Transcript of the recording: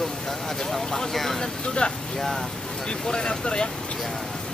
Karena ada sampahnya. Oh, sebelum dan sesudah. Ya. Before and after ya. Ya.